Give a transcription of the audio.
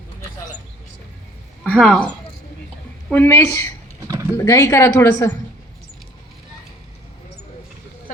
हां, उन्मेष, घाई करा थोडंसं.